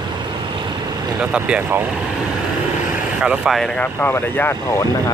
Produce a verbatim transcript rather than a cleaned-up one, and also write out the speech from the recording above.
นี่รถสับเปลี่ยนของ การรถไฟนะครับ เข้ามาในย่านพหลนะครับ